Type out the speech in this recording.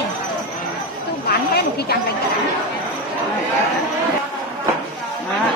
Itu ban pen ki chang leng.